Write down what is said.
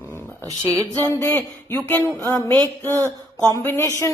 shades, and you can make combination.